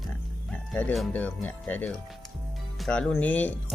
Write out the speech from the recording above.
แท้เดิมเดิมเนี่ยแท้เดิม ก็รุ่นนี้